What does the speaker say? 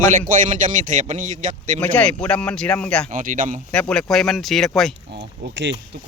ปูเหล็กไฟมันจะมีแถบอันนี้ยึกยักเต็ม ไม่ใช่ปูดำมันสีดำมึงจ้ะ อ๋อสีดำ แต่ปูเหล็กไฟมันสีเหล็กไฟ อ๋อโอเคทุก